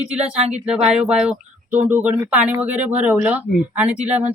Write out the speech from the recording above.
मी तिला सांगितलं, bio bio, तोंड उघड. मी पाणी वगैरे भरवलं आणि तिला.